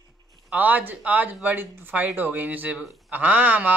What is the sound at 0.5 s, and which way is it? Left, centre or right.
Speech, right.